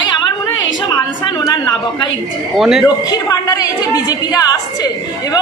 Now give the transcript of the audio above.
আমার মনে হয় এইসব আনসান ওনার না বকাই উচিত। লক্ষ্মীর ভান্ডারে এই যে বিজেপিরা আসছে এবং